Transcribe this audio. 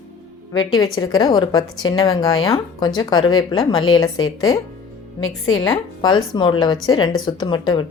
வெட்டி வச்சுருக்கிற ஒரு 10 சின்ன வெங்காயம், கொஞ்சம் கருவேப்பிலை, மல்லி இலை சேர்த்து மிக்சியில் பல்ஸ் மோடில் வச்சு 2 சுற்று மட்டும் விட்டு.